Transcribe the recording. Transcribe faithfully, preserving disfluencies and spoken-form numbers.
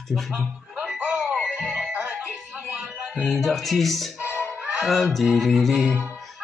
D'artiste. Ah,